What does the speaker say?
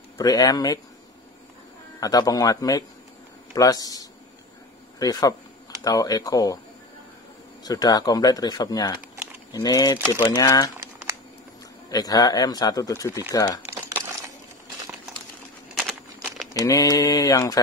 Preamp mic atau penguat mic plus reverb atau echo. Sudah komplit reverbnya. Ini tipenya XHM173. Ini yang